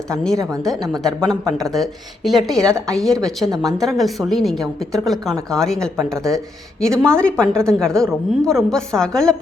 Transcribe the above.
தண்ணீரை வந்து நம்ம தர்ப்பணம் பண்ணுறது, இல்லாட்டி ஏதாவது ஐயர் வச்சு அந்த மந்திரங்கள் சொல்லி நீங்கள் உங்கள் பித்தர்களுக்கான காரியங்கள் பண்ணுறது, இது மாதிரி பண்ணுறதுங்கிறது ரொம்ப ரொம்ப சகல.